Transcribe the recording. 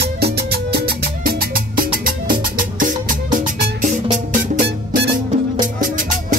(no speech)